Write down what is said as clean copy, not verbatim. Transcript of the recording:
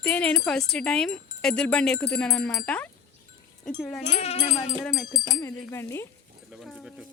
అయితే నేను first time ఎద్దుల బండి ఎక్కుతున్నాను అనమాట. చూడండి, మేము అందరం ఎక్కుతాం ఎద్దుల బండి.